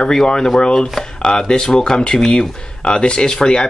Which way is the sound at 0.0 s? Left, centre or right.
Centre.